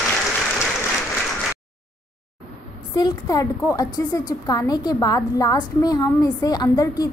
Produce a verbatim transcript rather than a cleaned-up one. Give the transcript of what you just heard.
Silk thread को अच्छे से चिपकाने के बाद लास्ट में हम इसे अंदर की।